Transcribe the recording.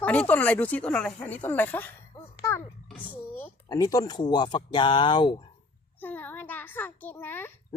อันนี้ต้นอะไรดูซิต้นอะไร อันนี้ต้นอะไรคะ ต้นสี อันนี้ต้นถั่วฝักยาว ขนมดาข้าวกินนะ